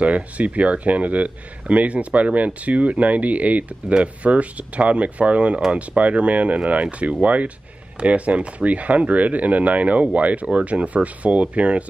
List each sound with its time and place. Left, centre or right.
0.0 s a man's voice: right